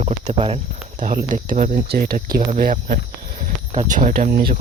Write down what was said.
করতে পারেন, তাহলে দেখতে পারবেন যে এটা কীভাবে আপনার কাজ হয়। এটা আপনি যখন।